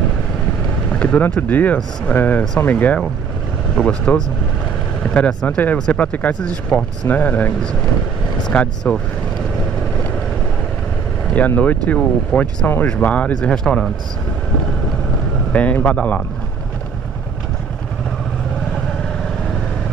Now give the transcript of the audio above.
Aqui durante o dia, São Miguel do Gostoso, interessante é você praticar esses esportes, né? Kitesurf. E à noite o point são os bares e restaurantes. Bem badalado.